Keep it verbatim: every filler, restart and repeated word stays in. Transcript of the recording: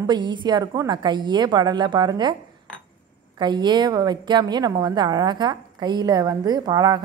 ரொம்ப ஈஸியாக இருக்கும். நான் கையே படலை பாருங்கள், கையே வைக்காமையே நம்ம வந்து அழகாக கையில் வந்து பாலாக.